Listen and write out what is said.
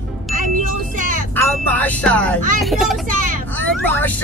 I'm Yosef. I'm Marshall. I'm Yosef. I'm Marshall.